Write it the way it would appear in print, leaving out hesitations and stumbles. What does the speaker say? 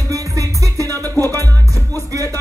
Green sink it in a me coconut juice greater.